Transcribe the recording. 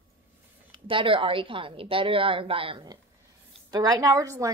Better our economy, better our environment. But right now we're just learning.